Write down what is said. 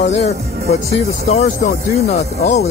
There, but see, the stars don't do nothing. Oh,